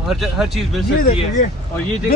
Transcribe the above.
हर चीज़ मिल सकती है। और ये।